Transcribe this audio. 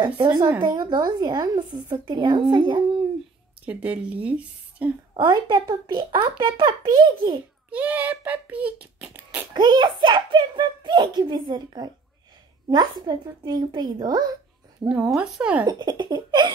Eu só tenho 12 anos, eu sou criança já. Que delícia. Oi, Peppa Pig. Ó, Peppa Pig. Peppa Pig. Conheci a Peppa Pig, misericórdia. Nossa, Peppa Pig peidou? Nossa.